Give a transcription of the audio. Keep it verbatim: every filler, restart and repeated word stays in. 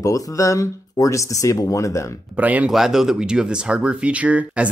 both of them or just disable one of them. But I am glad though that we do have this hardware feature, as